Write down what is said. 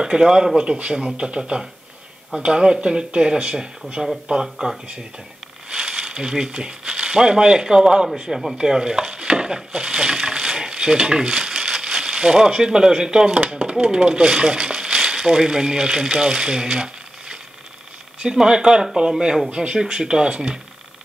Arvotuksen, mutta antaa noitten nyt tehdä se, kun saavat palkkaakin siitä. Niin ei viitti. Maailma ei ehkä ole valmis vielä mun teoria. Se siitä. Oho, sit mä löysin tommosen pullon tosta ohi meni, otin talteen. Ja sit mä hain karpalon mehu, kun se on syksy taas, niin.